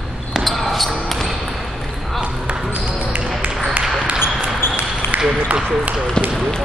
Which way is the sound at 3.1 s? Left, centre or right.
Right.